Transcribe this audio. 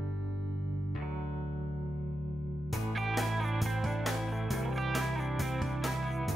(no speech)